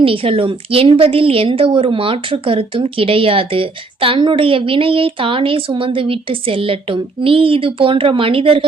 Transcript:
நிகழும் என்பதில் எந்த ஒரு மாற்று கருத்தும் கிடையாது. தன்னுடைய வினையை தானே சுமந்துவிட்டு செல்லட்டும். நீ இது போன்ற மனிதர்கள்.